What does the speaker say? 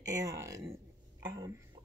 And